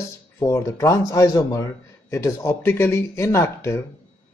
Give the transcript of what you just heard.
For the trans isomer, it is optically inactive.